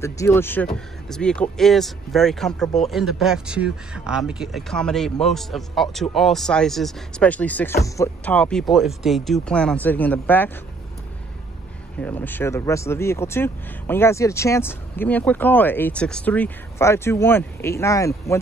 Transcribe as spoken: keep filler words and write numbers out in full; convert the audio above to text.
The dealership. This vehicle is very comfortable in the back too. Um, it can accommodate most of all, to all sizes, especially six foot tall people if they do plan on sitting in the back. Here, let me show the rest of the vehicle too. When you guys get a chance, give me a quick call at eight six three, five two one, eight nine one.